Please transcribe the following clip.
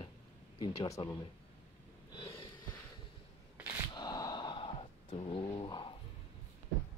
3-4 सालों में। तो।